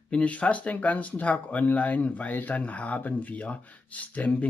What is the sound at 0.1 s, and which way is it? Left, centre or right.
Speech, left.